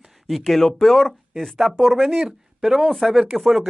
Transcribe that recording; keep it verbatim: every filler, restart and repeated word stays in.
Y que lo peor está por venir. Pero vamos a ver qué fue lo que